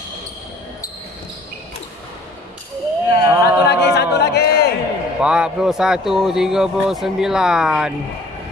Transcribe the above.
Satu lagi, satu lagi. 41-39.